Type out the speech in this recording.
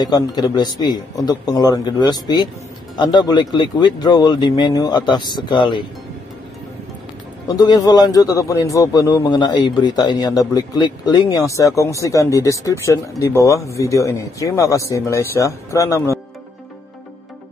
Akaun KWSP. Untuk pengeluaran KWSP, anda boleh klik withdrawal di menu atas sekali. Untuk info lanjut ataupun info penuh mengenai berita ini, anda boleh klik link yang saya kongsikan di description di bawah video ini. Terima kasih Malaysia kerana menonton.